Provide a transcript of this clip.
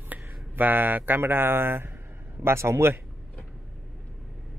Và camera 360.